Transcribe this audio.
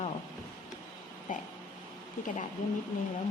แตะ ที่กระดาษย่นนิดนึงแล้ว